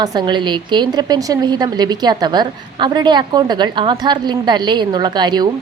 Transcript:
മാസങ്ങളിലെ കേന്ദ്ര പെൻഷൻ വിഹിതം ലഭിക്കാത്തവർ അവരുടെ അക്കൗണ്ടുകൾ ആധാർ ലിങ്ക്ഡ് അല്ലേ എന്നുള്ള കാര്യവും.